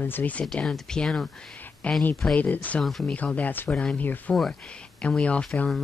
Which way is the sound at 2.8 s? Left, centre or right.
Centre.